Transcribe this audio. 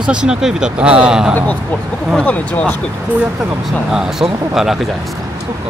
差し中指だったから。僕これ多分一番低い。こうやったかもしれない。ああ、その方が楽じゃないですか。そっか。